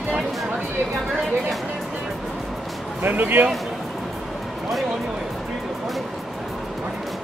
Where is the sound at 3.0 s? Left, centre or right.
Right.